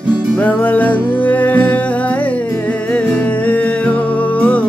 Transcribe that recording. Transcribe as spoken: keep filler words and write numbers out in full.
मैं मलंग।